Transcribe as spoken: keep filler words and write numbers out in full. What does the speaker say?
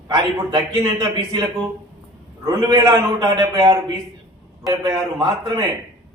కానీ ఇప్పుడు దక్కింది ఎంత బీసీలకు? రెండు వేల నూట డెబ్బై ఆరు బీసీ డెబ్బై ఆరు మాత్రమే.